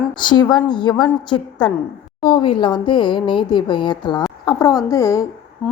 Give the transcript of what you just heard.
சிவன் இவன் சித்தன். கோவிலில் வந்து நெய் தீபம் ஏற்றலாம். அப்புறம் வந்து.